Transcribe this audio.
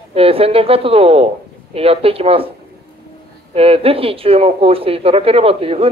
宣伝活動をやっていきます。ぜひ注目をしていただければというふう。